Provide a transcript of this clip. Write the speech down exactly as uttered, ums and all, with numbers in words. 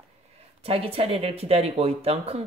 자기 차례를 기다리고 있던 큰.